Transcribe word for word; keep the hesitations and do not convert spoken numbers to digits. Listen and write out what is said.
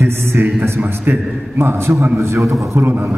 結成いたしまして、まあ、諸般の事情とかコロナの